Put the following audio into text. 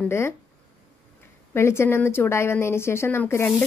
വെളിച്ചെണ്ണ ഒന്ന് ചൂടായി വന്നതിന് ശേഷം നമുക്ക് 2